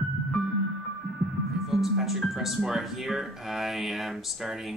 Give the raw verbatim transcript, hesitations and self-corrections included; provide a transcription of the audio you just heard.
Hey folks, Patrick Pressoir here. I am starting